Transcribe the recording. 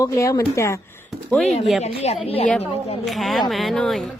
กแล้วมันจะ โอ้ย เหยียบ เหยียบขาหมาน้อย